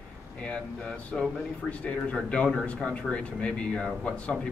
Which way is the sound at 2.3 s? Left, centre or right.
Centre.